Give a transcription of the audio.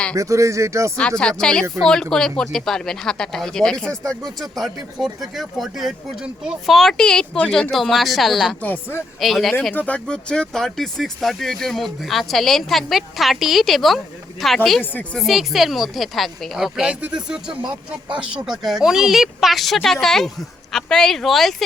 ভেতরে এই যে এটা আছে, এটা দিয়ে আপনারা ইয়ে করে চাইলে ফোল্ড করে নিতে পারবেন, পড়তে পারবেন হাতাটা। এই যে দেখেন। আর বডি সাইজ থাকবে হচ্ছে 34 থেকে 48 পর্যন্ত। 48 পর্যন্ত, মাশাআল্লাহ। পর্যন্ত আছে। আর এই দেখেন। লেন্থটা থাকবে হচ্ছে 36 38 এর মধ্যে। আচ্ছা, লেন্থ থাকবে 38 এবং 36 এর মধ্যে থাকবে। ওকে। আর প্রাইস দিতেছি হচ্ছে মাত্র 500 টাকা একদম। অনলি 500 টাকায় আপনারা এই রয়্যাল।